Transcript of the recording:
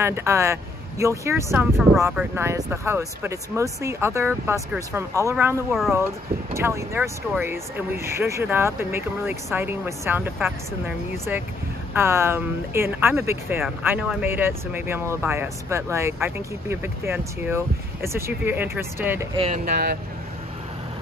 And you'll hear some from Robert and I as the host, but it's mostly other buskers from all around the world telling their stories, and we zhuzh it up and make them really exciting with sound effects and their music. And I'm a big fan. I know I made it, so maybe I'm a little biased, but like, I think you'd be a big fan too, especially if you're interested in